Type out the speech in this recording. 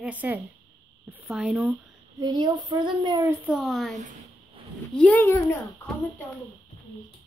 Like I said, the final video for the marathon. Yay or no? Comment down below.